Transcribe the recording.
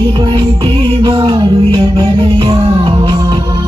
వంటి వారు ఎవరయ్యా?